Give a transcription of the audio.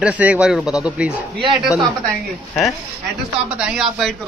Address एक बार और बता दो प्लीज़। भैया एड्रेस तो आप बताएंगे। हैं? एड्रेस तो आप बताएंगे, आप गाइड करो।